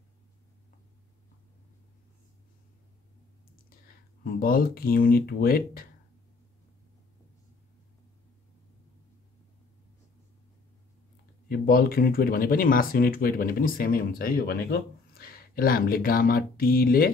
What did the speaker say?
Bulk unit weight, यो bulk unit weight भने पनि mass unit weight भने पनि सेमै हुन्छ है। यो भनेको यसलाई हामीले गामा टीले।